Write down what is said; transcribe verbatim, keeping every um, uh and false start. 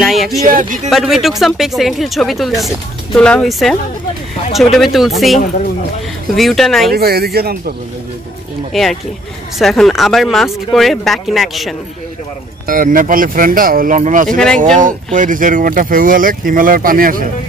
নাই actually, but we took some pics. এখানে কিছু ছবি তুলছি, তোলা হয়েছে, ছবি টবি তুলছি, ভিউটা নাইস। এদিকে নামতে হবে। এই আর কি। সো এখন আবার মাস্ক পরে back in action. Nepali ফ্রেন্ডটা O London আছে, ও এখানে একজন- কয়ে দিছে এরকম একটা ফেউয়া লেক, হিমালয়ের পানি আসে।